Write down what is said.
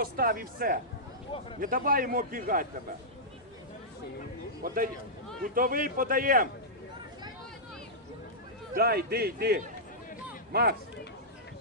Постав і все. Не давай йому оббігати тебе. Подай. Кутовий подаєм. Дай, йди, йди. Макс.